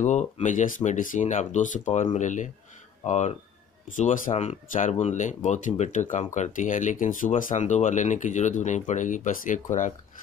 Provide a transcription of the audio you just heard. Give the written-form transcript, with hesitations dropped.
मेजस medicine आप 200 power में ले लें और सुबह शाम 4 बूंद लें, बहुत ही बेटर काम करती है। लेकिन सुबह शाम 2 बार लेने की ज़रूरत भी नहीं पड़ेगी, बस एक खुराक।